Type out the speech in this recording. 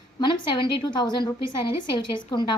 మనం 72,000 రూపీస్ అనేది సేవ్ చేసుకుంటాం.